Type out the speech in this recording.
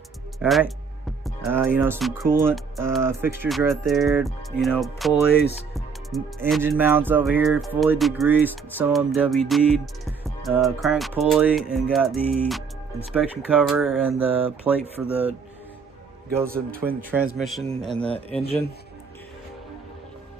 All right, you know, some coolant fixtures right there, you know, pulleys, engine mounts over here, fully degreased, some of them WD'd, crank pulley, and got the inspection cover and the plate for the, goes in between the transmission and the engine.